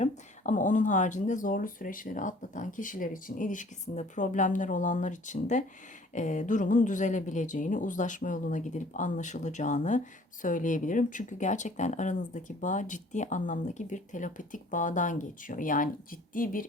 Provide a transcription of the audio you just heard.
Ama onun haricinde zorlu süreçleri atlatan kişiler için, ilişkisinde problemler olanlar için de durumun düzelebileceğini, uzlaşma yoluna gidilip anlaşılacağını söyleyebilirim. Çünkü gerçekten aranızdaki bağ ciddi anlamdaki bir telepatik bağdan geçiyor. Yani ciddi bir